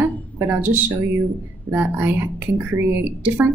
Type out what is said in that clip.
But I'll just show you that I can create different